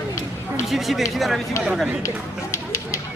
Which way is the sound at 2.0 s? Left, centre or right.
Left.